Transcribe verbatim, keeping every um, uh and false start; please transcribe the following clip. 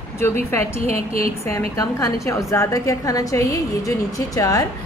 जो भी फैटी हैं, केक्स हैं, हमें कम खाने चाहिए और ज़्यादा क्या खाना चाहिए? ये जो नीचे चार।